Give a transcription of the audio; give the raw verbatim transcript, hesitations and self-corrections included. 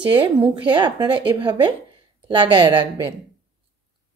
যে মুখে আপনারা এভাবে লাগায় রাখবেন।